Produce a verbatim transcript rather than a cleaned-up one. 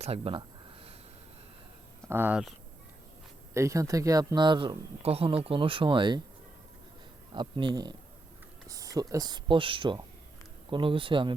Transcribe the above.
থাকবে না। আর এইখান থেকে আপনার কখনো কোনো সময় আপনি স্পষ্ট কোনো কিছু আমি।